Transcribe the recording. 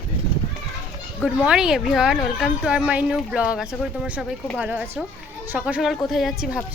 Good morning everyone, welcome to our my new blog. আশা করি তোমরা সবাই খুব ভালো আছো। সকাল সকাল কোথায় যাচ্ছি ভাবছো?